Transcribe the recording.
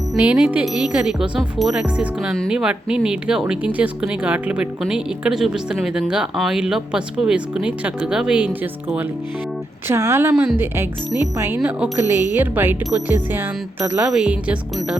నేనైతే ఈ కర్రీ కోసం 4 ఎగ్స్ తీసుకున్నానండి. వాటిని నీట్గా ఉడికించేసుకుని ఘాట్లు పెట్టుకుని ఇక్కడ చూపిస్తున్న విధంగా ఆయిల్లో పసుపు వేసుకుని చక్కగా వేయించేసుకోవాలి. చాలామంది ఎగ్స్ని పైన ఒక లేయర్ బయటకు వచ్చేసే అంతలా వేయించేసుకుంటారు.